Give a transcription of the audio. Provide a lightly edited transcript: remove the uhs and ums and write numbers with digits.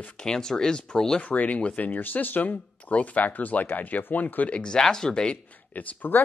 If cancer is proliferating within your system, growth factors like IGF-1 could exacerbate its progression.